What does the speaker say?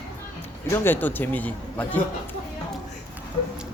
이런 게 또 재미지, 맞지?